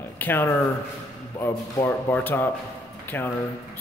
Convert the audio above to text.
Counter, bar top counter.